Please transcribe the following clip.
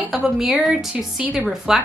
Of a mirror to see the reflection.